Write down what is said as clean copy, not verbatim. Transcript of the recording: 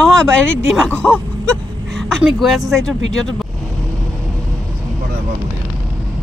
নহয়, হেৰিত দিম আকৌ। আমি গৈ আছো যে এইটো ভিডিঅ'টোত। শংকৰ।